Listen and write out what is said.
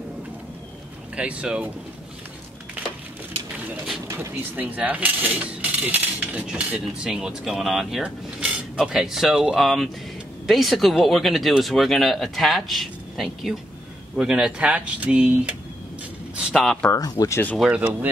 Okay, so I'm going to put these things out in case you're interested in seeing what's going on here. Okay, so basically what we're going to do is we're going to attach, thank you, we're going to attach the stopper, which is where the lid